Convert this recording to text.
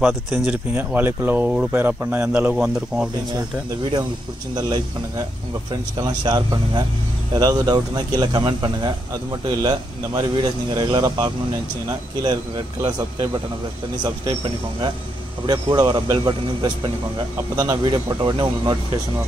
பார்த்து தெரிஞ்சிருப்பீங்க வாழைக்குள்ளே ஊடு பயிராக பண்ணால் எந்த அளவுக்கு வந்திருக்கும் அப்படின்னு சொல்லிட்டு. இந்த வீடியோ உங்களுக்கு பிடிச்சிருந்தா லைக் பண்ணுங்கள், உங்கள் ஃப்ரெண்ட்ஸ்க்கெல்லாம் ஷேர் பண்ணுங்கள். ஏதாவது டவுட்னா கீழே கமெண்ட் பண்ணுங்கள். அது மட்டும் இல்லை, இந்த மாதிரி வீடியோஸ் நீங்கள் ரெகுலராக பார்க்கணுன்னு நினச்சிங்கன்னா கீழே இருக்கிற red colour subscribe பட்டனை ப்ரெஸ் பண்ணி சப்ஸ்கிரைப் பண்ணிக்கோங்க. அப்படியே கூட வர பெல் பட்டனையும் ப்ரெஸ் பண்ணிக்கோங்க. அப்போ தான் நான் வீடியோ போட்ட உடனே உங்களுக்கு நோட்டிஃபிகேஷன் வரும்.